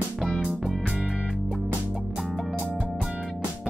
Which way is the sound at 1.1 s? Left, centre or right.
Centre.